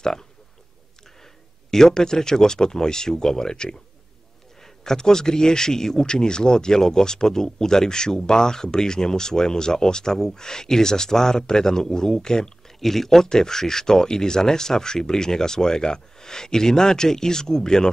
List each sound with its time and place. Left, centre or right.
0.0 s speech: left
1.7 s speech: centre
12.8 s speech: centre